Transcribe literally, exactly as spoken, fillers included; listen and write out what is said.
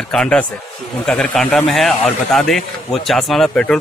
कांड्रा से, उनका घर कांड्रा में है। और बता दें वो चासनाला पेट्रोल।